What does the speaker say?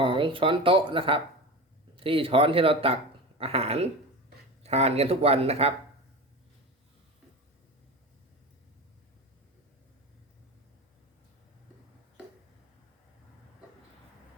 ของช้อนโต๊ะนะครับ ที่ช้อนที่เราตักอาหาร ทานกันทุกวันนะครับ